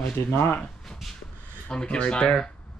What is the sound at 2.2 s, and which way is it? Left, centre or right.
Speech, centre.